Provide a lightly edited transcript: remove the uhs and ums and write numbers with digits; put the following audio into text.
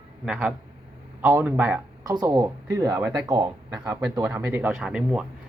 นะครับ เอาหนึ่งใบอะเข้า soul ที่เหลือไว้ใต้กองนะครับ เป็นตัวทำให้ deck เราชาร์จไม่มั่ว